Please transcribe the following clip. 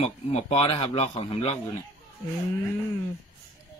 หมอปอนะครับ ล็อกของทำล็อกอยู่เนี่ย